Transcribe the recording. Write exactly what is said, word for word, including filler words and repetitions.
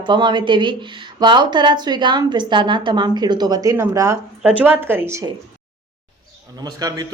આપવામાં આવે તેવી વાવ થરાદ સુઈગામ વિસ્તારના તમામ ખેડૂતો વતી નમ્ર રજૂઆત કરી છે. નમસ્કાર મિત્રો.